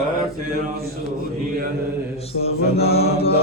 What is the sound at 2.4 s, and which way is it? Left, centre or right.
Mantra, centre.